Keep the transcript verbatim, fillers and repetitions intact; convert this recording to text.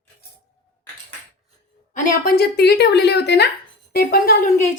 आणि आपण जे तीळ ठेवलेले होते ना ते पण घालून घ्यायचे.